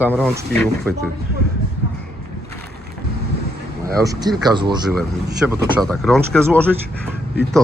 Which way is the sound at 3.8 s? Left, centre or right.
Centre.